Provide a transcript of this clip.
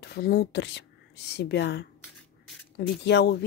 Внутрь себя. Ведь я увидела.